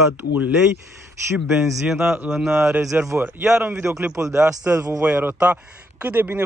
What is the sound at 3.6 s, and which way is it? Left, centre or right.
A man's voice, right.